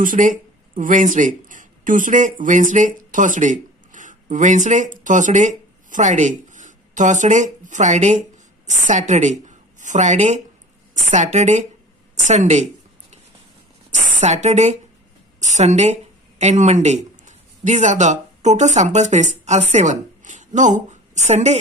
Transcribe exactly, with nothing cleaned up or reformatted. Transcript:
Tuesday, Wednesday, Tuesday, Wednesday, Thursday, Wednesday, Thursday, Friday, Thursday, Friday, Saturday, Friday, Saturday, Sunday, Saturday, Sunday and Monday. These are the total sample space are seven. Now Sunday.